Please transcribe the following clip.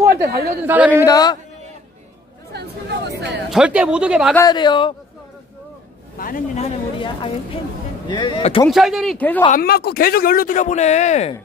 한테 달려든 사람입니다. 절대 못 오게 막아야 돼요. 많은 일 하는 우리야. 경찰들이 계속 안 맞고 계속 열로 들여보내.